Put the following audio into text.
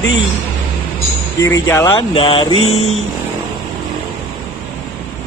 Di kiri jalan dari.